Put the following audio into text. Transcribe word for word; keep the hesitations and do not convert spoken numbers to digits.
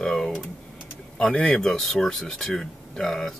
So on any of those sources too, uh,